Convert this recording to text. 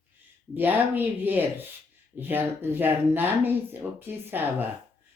Biały wiersz ziarnami opisała.